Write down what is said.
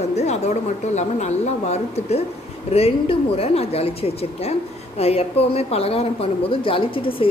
வந்து அதோடு மட்டும் இல்லாமல் நல்லா வறுத்துட்டு 2 முறை நான் ஜலிச்சு வச்சுருக்கேன். நான் எப்போவுமே பலகாரம் பண்ணும்போது ஜலிச்சுட்டு.